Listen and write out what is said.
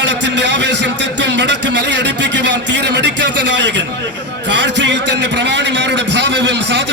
മലയാളത്തിന്റെ ആവേശം തെക്കും വടക്കും അലയടിപ്പിക്കുവാൻ തീരെ മടിക്കാത്ത നായകൻ. കാഴ്ചയിൽ തന്നെ പ്രമാണിമാരുടെ ഭാവവും.